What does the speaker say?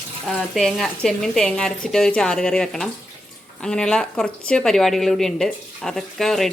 ചെമ്മീൻ തേങ്ങ അരച്ചിട്ട് ഒരു ചാറ് കറി വെക്കണം. അങ്ങനെയുള്ള കുറച്ച് പരിപാടികൾ കൂടി ഉണ്ട്. അതൊക്കെ റെഡി.